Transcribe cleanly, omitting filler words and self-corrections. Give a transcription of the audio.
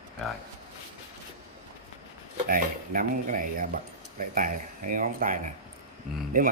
Rồi. Đây, nắm cái này bật cái tay, cái ngón tay nè. Nếu mà.